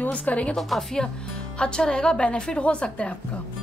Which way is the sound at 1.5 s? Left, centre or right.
Centre.